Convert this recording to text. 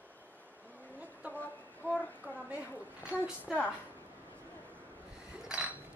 Nyt on vaan porkkana mehu. Käyks tää?